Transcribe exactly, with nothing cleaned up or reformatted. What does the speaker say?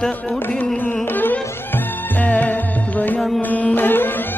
උඩින් ඈත්ව යන්න.